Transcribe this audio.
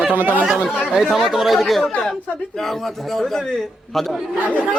থামেন থামেন থামেন, এই থামো তোমরা এদিকে। হাত।